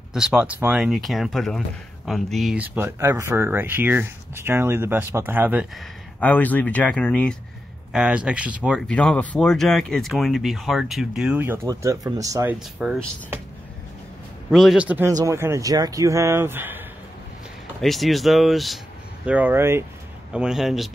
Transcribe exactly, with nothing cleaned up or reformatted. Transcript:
The spot's fine. You can put it on, on these, but I prefer it right here. It's generally the best spot to have it. I always leave a jack underneath as extra support. If you don't have a floor jack, it's going to be hard to do. You'll have to lift up from the sides first. Really just depends on what kind of jack you have. I used to use those. They're all right. I went ahead and just